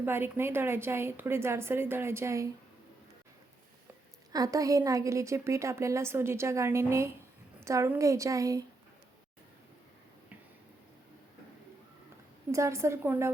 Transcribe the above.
बारीक नाही दळायचे आहे, थोडे जाडसरच दळायचे आहे. आता हे नागेलीचे पीठ आपल्याला सोजीच्या गाळणीने चाळून घ्यायचे आहे. जाडसर कोंडा.